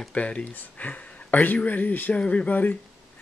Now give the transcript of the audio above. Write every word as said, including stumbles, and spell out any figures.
Baddies. Are you ready to show everybody?